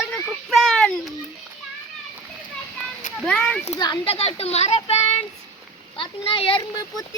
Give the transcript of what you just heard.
குப்பன் பேன்ஸ், இது அந்த காலத்து மர பேன்ஸ். பார்த்தீங்கன்னா எறும்பு புத்தி.